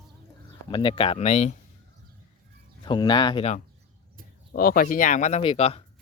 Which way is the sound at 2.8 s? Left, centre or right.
Centre.